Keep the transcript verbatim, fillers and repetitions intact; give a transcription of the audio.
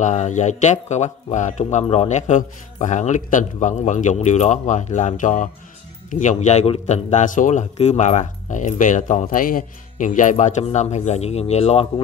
Là giải trép các bác và trung âm rõ nét hơn, và hãng Litton vẫn vận dụng điều đó và làm cho những dòng dây của Litton đa số là cứ mạ bạc. Đấy, em về là toàn thấy dòng dây ba chấm năm hay là những dòng dây loa cũng.